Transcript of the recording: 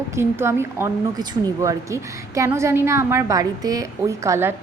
কিন্তু আমি অন্য কিছু নিব আর কি। কেন জানি না আমার বাড়িতে ওই কালার।